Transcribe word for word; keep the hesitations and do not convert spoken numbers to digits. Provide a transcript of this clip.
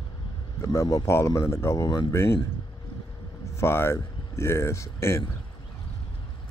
The Member of Parliament and the government been five years in.